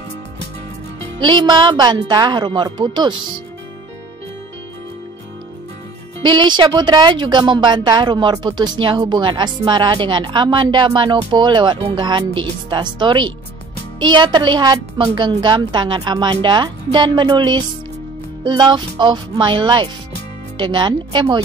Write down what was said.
5. Bantah rumor putus. Billy Syahputra juga membantah rumor putusnya hubungan asmara dengan Amanda Manopo lewat unggahan di Instastory. Ia terlihat menggenggam tangan Amanda dan menulis "Love of My Life" dengan emoji.